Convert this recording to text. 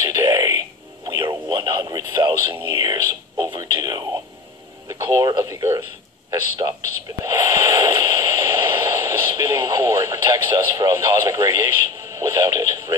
Today, we are 100,000 years overdue. The core of the Earth has stopped spinning. The spinning core protects us from cosmic radiation. Without it,